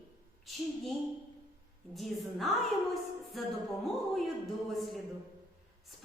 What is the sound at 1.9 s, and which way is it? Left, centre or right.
A woman's voice, centre.